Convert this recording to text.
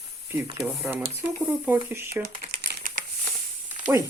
Пів кілограма цукру поки що. Ой!